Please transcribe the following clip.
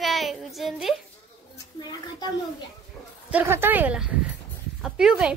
ଖାଉଛନ୍ତି। मेरा खत्म हो गया। ତୋର ଖତମ ହେଇଗଲା? ଆଉ ପିଉ କାଇଁ?